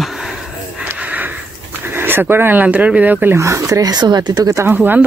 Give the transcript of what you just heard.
¿Se acuerdan en el anterior video que les mostré esos gatitos que estaban jugando?